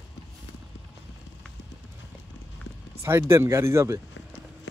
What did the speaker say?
Side দেন, গাড়ি যাবে।